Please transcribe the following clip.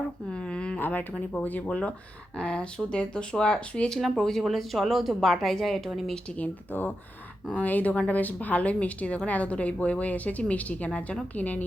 আবার একটুখানি প্রভুজি বললো, শুতে তো শুয়েছিলাম, প্রভুজি বললো চলো তো বাটায় যাই একটুখানি মিষ্টি কিনতে। তো এই দোকানটা বেশ ভালোই মিষ্টি দোকান, এত দূরে এই বয়ে বয়ে এসেছি মিষ্টি কেনার জন্য, কিনে নিয়ে।